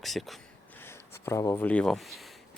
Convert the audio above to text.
Сік. Вправо-вліво.